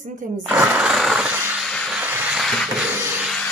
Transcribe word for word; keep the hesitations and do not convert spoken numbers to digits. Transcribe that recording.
Temizledim.